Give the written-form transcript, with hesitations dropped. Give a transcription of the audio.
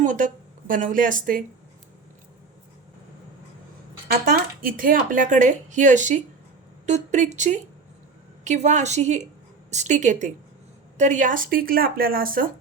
मोदक बनवले असते. आता इथे आपल्याकडे ही अशी टूथपिकची किंवा अशी ही स्टिक येते, तर या स्टिकला आपल्याला असं.